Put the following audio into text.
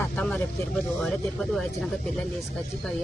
అత్తమ్మ రేపు తిరుపతి పోవాలి, తిరుపతి వచ్చినాక పిల్లల్ని తీసుకొచ్చి 10.